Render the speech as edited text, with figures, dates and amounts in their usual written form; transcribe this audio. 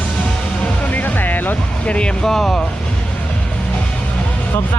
ช่วงนี้กระแสรถ KTM ก็ ซบเซ